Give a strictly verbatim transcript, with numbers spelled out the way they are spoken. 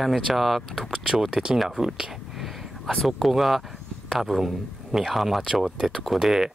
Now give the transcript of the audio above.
ゃめちゃ特徴的な風景。あそこが多分美浜町ってとこで。